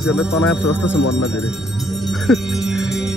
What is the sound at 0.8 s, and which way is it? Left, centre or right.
Speech, left.